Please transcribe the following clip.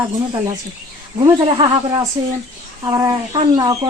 ঘুমে তালে আছে, ঘুমে তালে হা হা করে আসে, আবার কান্না।